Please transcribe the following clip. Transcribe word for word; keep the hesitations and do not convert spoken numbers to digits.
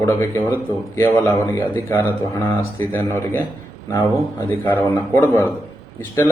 ಕೊಡಬೇಕೇ ಹೊರತು ಕೇವಲ ಅವನಿಗೆ ಅಧಿಕಾರ ಅಥವಾ ಹಣ, ಆಸ್ತಿ ಇದೆ ಅನ್ನೋರಿಗೆ ನಾವು ಅಧಿಕಾರವನ್ನು ಕೊಡಬಾರ್ದು. ಇಷ್ಟೆಲ್ಲ.